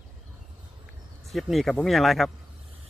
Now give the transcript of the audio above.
คลิปนี้กับผมมีอย่างไรครับ